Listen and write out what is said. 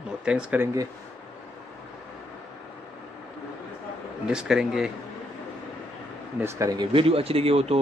No thanks करेंगे, next करेंगे, next करेंगे। वीडियो अच्छी लगी हो तो।